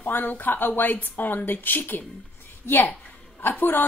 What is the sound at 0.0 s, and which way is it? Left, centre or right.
A woman's voice, left.